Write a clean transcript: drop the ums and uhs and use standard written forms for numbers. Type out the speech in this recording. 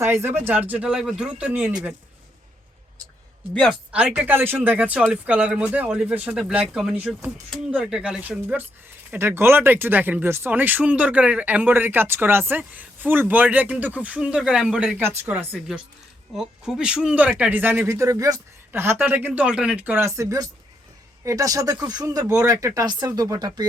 Size হবে, যার যেটা লাগবে দ্রুত নিয়ে নেবেন। বিয়ার্স, আরেকটা কালেকশন দেখাচ্ছে অলিভ কালারের মধ্যে, অলিভের সাথে ব্ল্যাক কম্বিনেশন, খুব সুন্দর একটা কালেকশন বিয়ার্স। এটার গলাটা একটু দেখেন বিয়ার্স, অনেক সুন্দর করে এমব্রয়ডারি কাজ করা আছে। ফুল বডিটা কিন্তু খুব সুন্দর করে এমব্রয়ডারি কাজ করা আছে বিয়ার্স। ও খুবই সুন্দর একটা ডিজাইনের ভিতরে বিয়ার্স। এটা হাতাটা কিন্তু অল্টারনেট করা আছে বিয়ার্স। এটার সাথে খুব সুন্দর বড় একটা টার্সেল দোপাট্টা পেয়ে।